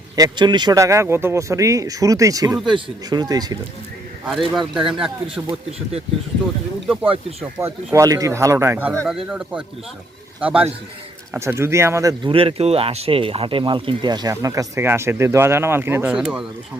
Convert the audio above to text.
4100 টাকা গত বছরই শুরুতেই ছিল। শুরুতেই ছিল। শুরুতেই ছিল। আর এবার দেখেন 3100, 3200, 3300, 3400, ঊর্ধ্ব 3500, 3500। কোয়ালিটি ভালোটা একদম। ভালোটা যেটা ওটা 3500, তা বাড়িছি। আচ্ছা, যদি আমাদের দূরের কেউ আসে, হাটে মাল কিনতে আসে, আপনার কাছ থেকে আসে, দেওয়া যাবে না মাল কিনে দেওয়া যাবে না? অবশ্যই দেওয়া যাবে।